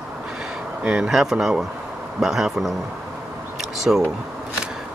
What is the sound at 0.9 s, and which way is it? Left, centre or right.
Speech, centre.